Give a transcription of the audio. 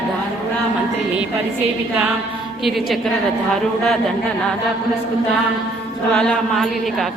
దారుణ మంత్రిని పరిసేవితాం కిరిచక్ర రథారూఢ దండనాద పురస్కృతాం జ్వాలామాలిని.